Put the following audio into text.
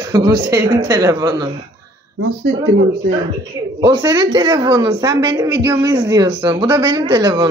Bu senin telefonun. Nasıl ettin onu sen? O senin telefonun. Sen benim videomu izliyorsun. Bu da benim telefonum.